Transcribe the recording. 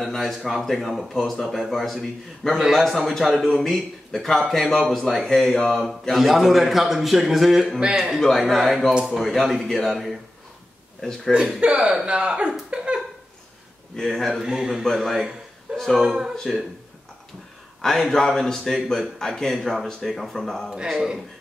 A nice car. I'm thinking I'm gonna post up at varsity. Remember the last time we tried to do a meet? The cop came up, was like, "Hey, y'all know that cop that be shaking his head? Man. He be like, "Nah, I ain't going for it. Y'all need to get out of here." That's crazy. Nah. Yeah, had us moving, but like, so shit. I ain't driving a stick, but I can't drive a stick. I'm from the island, so.